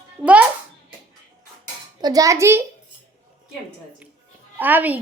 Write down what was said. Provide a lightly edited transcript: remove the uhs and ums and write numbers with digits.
બસ તો જાજી. કેમ જાજી? આવી.